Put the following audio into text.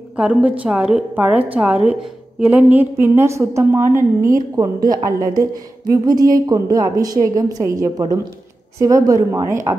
கரும்புச்சாறு, பழச்சாறு, இளநீர், பின்னர் சுத்தமான நீர் கொண்டு அல்லது விபூதியை கொண்டு அபிஷேகம் செய்யப்படும். சிவபெருமானை.